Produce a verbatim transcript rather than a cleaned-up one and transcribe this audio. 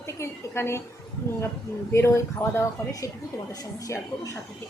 থেকে এখানে বেরোয়, খাওয়া দাওয়া করে, সেটুকু তোমাদের সঙ্গে শেয়ার করবো, সাথে।